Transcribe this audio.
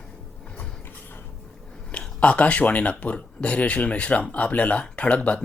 आकाशवाणी नागपूर, धैर्यशील मेश्राम आपल्याला ठळक बातम्या.